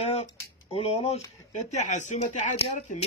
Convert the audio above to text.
و l'orange تاعها. السومه تاعها دارت.